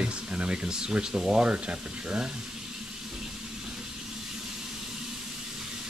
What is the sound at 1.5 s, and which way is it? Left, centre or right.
Speech, right.